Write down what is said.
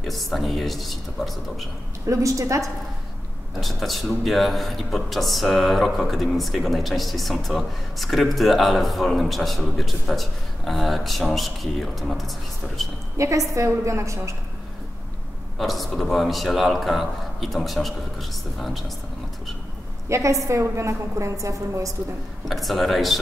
Jest w stanie jeździć i to bardzo dobrze. Lubisz czytać? Czytać lubię i podczas roku akademickiego najczęściej są to skrypty, ale w wolnym czasie lubię czytać książki o tematyce historycznej. Jaka jest Twoja ulubiona książka? Bardzo spodobała mi się Lalka i tą książkę wykorzystywałem często na maturze. Jaka jest Twoja ulubiona konkurencja Formuły Student? Acceleration.